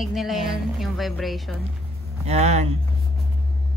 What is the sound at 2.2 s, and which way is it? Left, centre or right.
Speech, right.